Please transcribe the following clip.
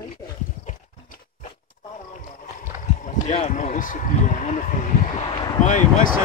But yeah, no, this would be a wonderful. My son.